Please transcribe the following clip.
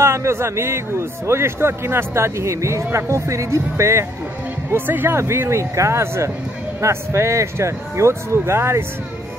Olá, meus amigos, hoje estou aqui na cidade de Remígio para conferir de perto. Vocês já viram em casa, nas festas, em outros lugares?